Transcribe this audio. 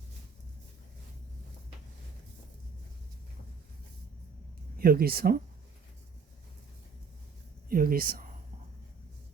여기서, 여기서.